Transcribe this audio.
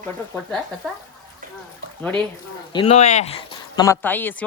ಕೊಟ್ರೆ ಕೊಟ್ರೆ ಕತ್ತ ನೋಡಿ. ಇನ್ನೂ ನಮ್ಮ ತಾಯಿ ಶಿವ.